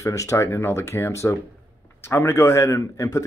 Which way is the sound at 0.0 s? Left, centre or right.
Left.